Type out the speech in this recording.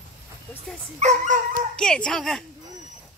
What's that? Get it, Tonka.